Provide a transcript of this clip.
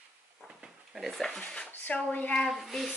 What is it? So we have this.